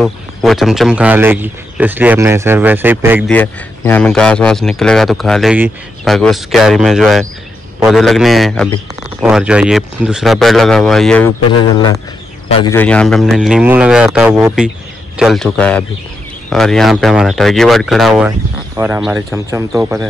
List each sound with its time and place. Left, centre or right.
0.0 s speech: centre
3.3 s speech: centre
11.5 s a man's voice: centre
12.7 s speech: centre